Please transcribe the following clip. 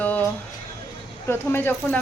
তো প্রথমে যখন